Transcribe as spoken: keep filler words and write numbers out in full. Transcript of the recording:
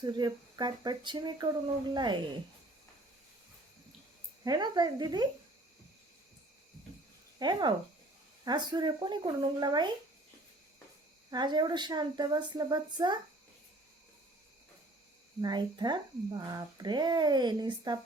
सूर्य काय पश्चिमेकडून उगलाय, है ना ताई- दीदी? हे भाऊ, आज सूर्य कोणीकडून उगला बाई? आज एवढं शांत बसलं बच्चा, नाही तर बापरे, निस्ता.